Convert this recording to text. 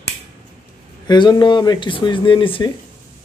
এই জন্য আমি একটি সুইচ নিয়ে নিছি।